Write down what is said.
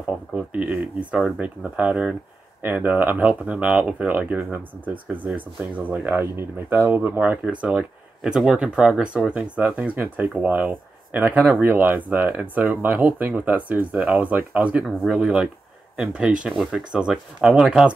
Off of Cliffy. He started making the pattern, and I'm helping him out with it, like giving him some tips, because there's some things I was like, you need to make that a little bit more accurate. So like it's a work in progress sort of thing, so that thing's going to take a while. And I kind of realized that. And so my whole thing with that series that I was getting really like impatient with it, because I was like, I want to cosplay.